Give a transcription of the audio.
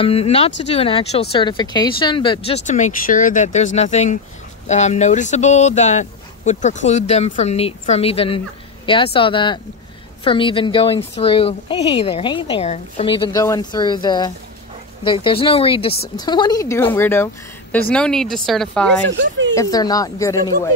Not to do an actual certification, but just to make sure that there's nothing noticeable that would preclude them from even, yeah, I saw that, from even going through, hey there, from even going through the there's no need to, what are you doing, weirdo? There's no need to certify if they're not good anyway.